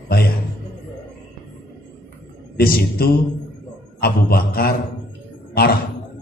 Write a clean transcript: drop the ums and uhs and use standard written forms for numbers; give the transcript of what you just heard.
Bayar. Di situ Abu Bakar marah.